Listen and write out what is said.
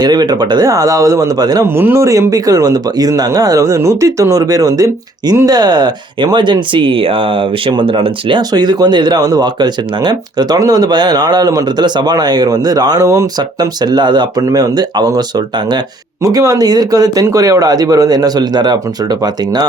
நிறைவேற்றப்பட்டது. அதாவது வந்து பார்த்தீங்கன்னா 300 எம்பிக்கள் வந்து இருந்தாங்க. அதில் வந்து 190 பேர் வந்து இந்த எமர்ஜென்சி விஷயம் வந்து நடந்துச்சு இல்லையா? ஸோ இதுக்கு வந்து எதிராக வந்து வாக்களிச்சிருந்தாங்க. இதை தொடர்ந்து வந்து பார்த்தீங்கன்னா நாடாளுமன்றத்தில் சபாநாயகர் வந்து இராணுவம் சட்டம் செல்லாது அப்படின்னுமே வந்து அவங்க சொல்லிட்டாங்க. முக்கியமாக வந்து இதற்கு வந்து தென்கொரியாவோட அதிபர் வந்து என்ன சொல்லியிருந்தாரு அப்படின்னு சொல்லிட்டு பார்த்தீங்கன்னா,